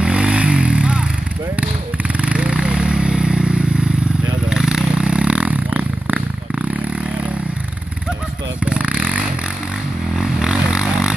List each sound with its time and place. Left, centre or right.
0.0 s vehicle: right
2.1 s vehicle: right
4.5 s a sound: centre; by 6.2 s right
8.6 s vehicle: right
10.1 s vehicle: centre